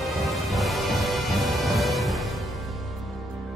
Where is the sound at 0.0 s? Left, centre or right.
Centre.